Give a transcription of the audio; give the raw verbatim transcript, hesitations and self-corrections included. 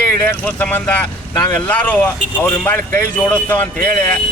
ಈಡೇರಿಸುವ ಸಂಬಂಧ ನಾವೆಲ್ಲರೂ ಅವ್ರ ಹಿಂಬಾಲಿ ಕೈ ಜೋಡಿಸ್ತೇವೆ ಅಂತ ಹೇಳಿ.